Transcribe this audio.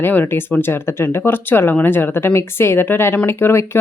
1 teaspoon ചേർത്തിട്ടുണ്ട്. കുറച്ച് വെള്ളം കൂടെ ചേർത്തിട്ട് മിക്സ് ചെയ്തിട്ട് ഒരു അരമണിക്കൂർ വെക്കുക.